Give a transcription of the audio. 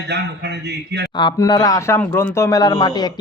যান, ওখানে যে ইতিহাস। আপনারা আসাম গ্রন্থমেলার মাঠে একটি।